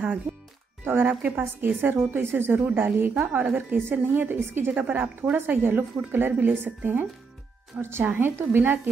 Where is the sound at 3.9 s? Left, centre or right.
Right.